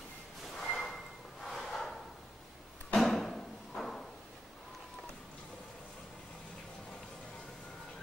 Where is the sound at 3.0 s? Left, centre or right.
Centre.